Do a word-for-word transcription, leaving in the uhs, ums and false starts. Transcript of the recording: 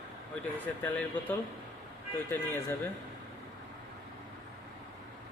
ওইটা হচ্ছে তেলের বোতল, তো ওইটা নিয়ে যাবে।